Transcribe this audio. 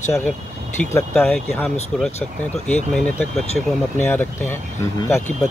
अगर ठीक लगता है कि हाँ हम इसको रख सकते हैं तो 1 महीने तक बच्चे को हम अपने यहाँ रखते हैं ताकि।